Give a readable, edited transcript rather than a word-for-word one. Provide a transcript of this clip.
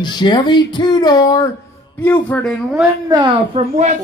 Chevy two-door, Buford and Linda from West.